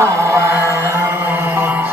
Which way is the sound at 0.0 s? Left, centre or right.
Right.